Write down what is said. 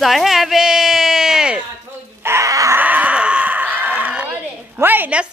I have it. Wait, that's.